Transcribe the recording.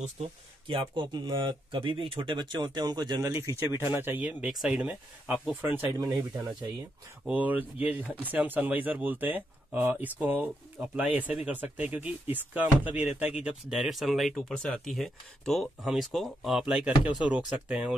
दोस्तों कि आपको कभी भी छोटे बच्चे होते हैं उनको जनरली पीछे बिठाना चाहिए, बैक साइड में, आपको फ्रंट साइड में नहीं बिठाना चाहिए। और ये इसे हम सनवाइजर बोलते हैं। इसको अप्लाई ऐसे भी कर सकते हैं क्योंकि इसका मतलब ये रहता है कि जब डायरेक्ट सनलाइट ऊपर से आती है तो हम इसको अप्लाई करके उसे रोक सकते हैं। और